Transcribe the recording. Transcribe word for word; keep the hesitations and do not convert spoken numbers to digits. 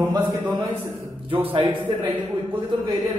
Rhombus के दोनों ही जो साइड्स थे ट्रायंगल को इक्वल थे, तो उनका एरिया।